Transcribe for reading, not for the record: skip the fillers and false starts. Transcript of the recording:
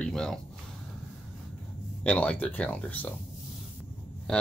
Email. And I like their calendar, so.